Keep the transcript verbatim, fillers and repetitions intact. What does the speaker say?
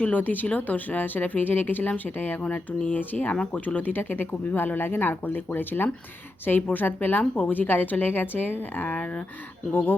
লতি ছিল, তো সেটা ফ্রিজে রেখেছিলাম, সেটাই এখন একটু নিয়েছি। আমার কচুলতিটা খেতে খুবই ভালো লাগে, নারকোল দিয়ে করেছিলাম, সেই প্রসাদ পেলাম। প্রভুজি কাজে চলে গেছে, আর গোগো।